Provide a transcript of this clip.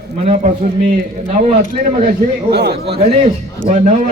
मनापासून मी नाव वाचले ना मगाशी, गणेश व नाव.